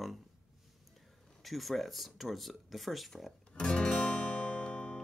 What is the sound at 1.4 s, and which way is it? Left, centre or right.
Speech, centre.